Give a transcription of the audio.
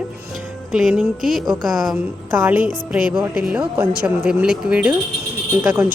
క్లీనింగ్కి ఒక ఖాళీ స్ప్రే బాటిల్లో కొంచెం విమ్ లిక్విడ్, ఇంకా కొంచెం.